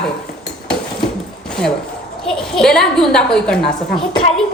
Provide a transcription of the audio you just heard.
हे बघ. बेला, घेऊन दाखव इकडनं असं, थांब. हे खाली.